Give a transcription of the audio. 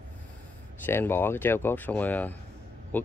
Sen bỏ cái gel coat xong rồi.